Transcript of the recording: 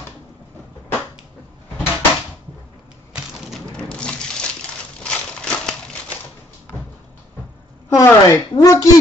All right, rookie